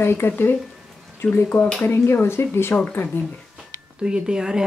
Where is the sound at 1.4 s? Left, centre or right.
Left.